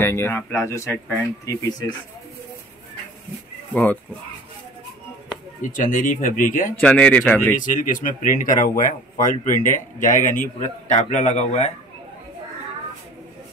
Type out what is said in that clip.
जाएंगे। हाँ, palazzo set, pant, 3 pieces. बहुत खूब। ये चंदेरी फैब्रिक है। चंदेरी फैब्रिक सिल्क, इसमें प्रिंट करा हुआ है, फॉइल प्रिंट है, जाएगा नहीं, पूरा टैबला लगा हुआ है।